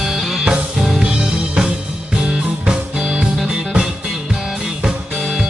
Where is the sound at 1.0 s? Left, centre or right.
Centre.